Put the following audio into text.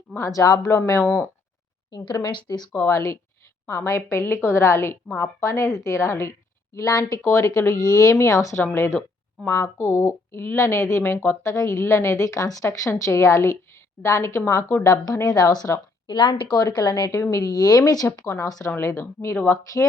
మా జాబ్లో మేము ఇంక్రిమెంట్స్ తీసుకోవాలి, మా అమ్మాయి పెళ్ళి కుదరాలి, మా అప్పు అనేది తీరాలి, ఇలాంటి కోరికలు ఏమీ అవసరం లేదు. మాకు ఇల్లు అనేది, మేము కొత్తగా ఇల్లు అనేది కన్స్ట్రక్షన్ చేయాలి, దానికి మాకు డబ్బు అనేది అవసరం. ఇలాంటి కోరికలు అనేటివి మీరు ఏమీ చెప్పుకోని అవసరం లేదు. మీరు ఒకే